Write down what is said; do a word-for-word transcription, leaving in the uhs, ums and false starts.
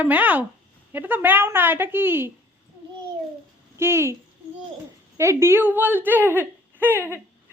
ম্যাও, এটা তো ম্যাও না, এটা কি? কি এই ডিউ বলছে।